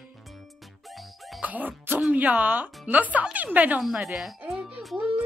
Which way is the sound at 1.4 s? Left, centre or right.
Right.